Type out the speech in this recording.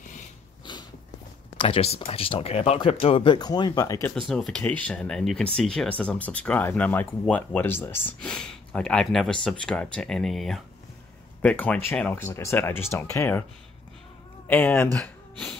I just don't care about crypto or Bitcoin, but I get this notification, and you can see here it says I'm subscribed, and I'm like, what is this? Like, I've never subscribed to any Bitcoin channel, because like I said, I just don't care. And